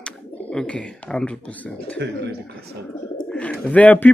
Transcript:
Okay, 100%. There are people.